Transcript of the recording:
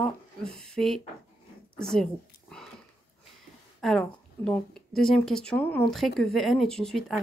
V0. Alors, donc, deuxième question, montrer que Vn est une suite.